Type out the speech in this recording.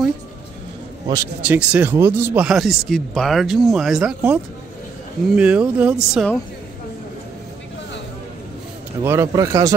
Hein? Eu acho que tinha que ser Rua dos Bares, que bar demais da conta. Meu Deus do céu. Agora pra cá já.